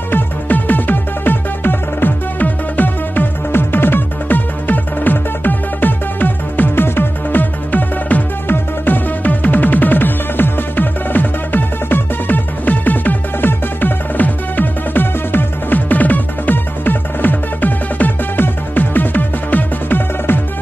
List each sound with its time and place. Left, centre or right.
0.1 s music: left